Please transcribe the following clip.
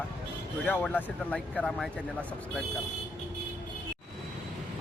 Video आवडला असेल तर लाईक करा, माझ्या चॅनलला सबस्क्राईब करा.